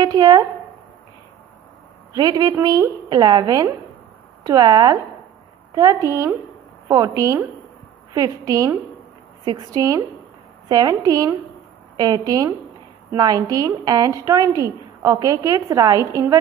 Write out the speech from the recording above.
Here, read with me. 11, 12, 13, 14, 15, 16, 17, 18, 19 and 20. Okay kids, write.